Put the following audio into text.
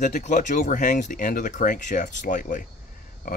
That the clutch overhangs the end of the crankshaft slightly.